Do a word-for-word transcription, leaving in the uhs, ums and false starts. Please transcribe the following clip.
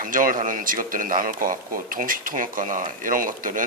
감정을 다루는 직업들은 남을 것 같고 동시통역가나 이런 것들은.